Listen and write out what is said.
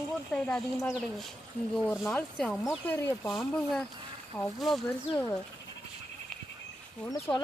உங்கள் ஊர் சைடு அதிகமாக கிடைக்கும். இங்கே ஒரு நாள் செம்ம பெரிய பாம்புங்க, அவ்வளோ பெருசு. ஒன்றும் சொல்ல.